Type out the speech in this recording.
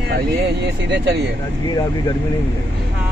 ये सीधे चलिए। राजगीर आपकी गर्मी नहीं मिलेगा।